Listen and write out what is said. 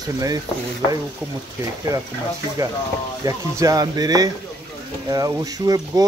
Nifuza yuko mutekera ku mashyiga ya kijambere, ubushuhe bwo.